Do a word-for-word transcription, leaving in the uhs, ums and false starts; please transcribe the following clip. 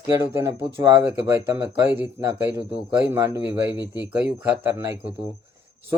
ખેડૂતોને પૂછવા આવે કે ભાઈ, તમે કઈ રીતના કર્યું હતું, કઈ માંડવી વાવી હતી, કયું ખાતર નાખ્યું હતું, શું?